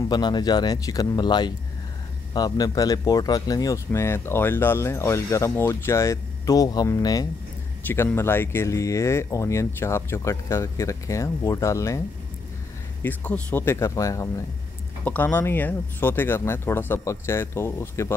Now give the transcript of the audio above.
बनाने जा रहे हैं चिकन मलाई। आपने पहले पोट रख लेनी है, उसमें ऑयल डाल लें। ऑयल गर्म हो जाए तो हमने चिकन मलाई के लिए ऑनियन चाप जो कट करके रखे हैं वो डाल लें। इसको सोते करना है, हमने पकाना नहीं है, सोते करना है। थोड़ा सा पक जाए तो उसके बाद।